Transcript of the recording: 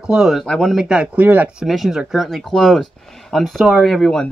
Closed. I want to make that clear that submissions are currently closed. I'm sorry, everyone.